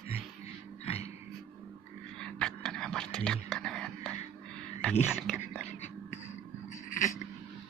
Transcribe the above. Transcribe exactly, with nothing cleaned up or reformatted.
ढक्कन में भरती, ढक्कन में अंदर, ढक्कन के अंदर।